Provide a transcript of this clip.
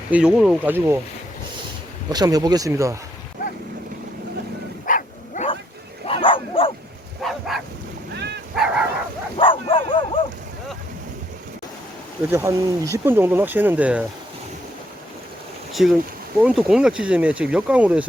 요거를 가지고 낚시 한번 해보겠습니다. 이제 한 20분 정도 낚시했는데 지금 포인트 공략 지점에 지금 역강으로 해서.